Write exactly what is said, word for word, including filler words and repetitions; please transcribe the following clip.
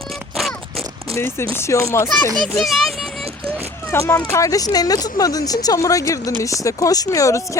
Neyse, bir şey olmaz, temizdir. Tamam, kardeşin elini tutmadığın için çamura girdin işte. Koşmuyoruz.